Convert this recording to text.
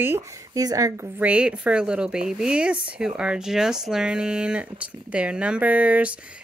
These are great for little babies who are just learning their numbers.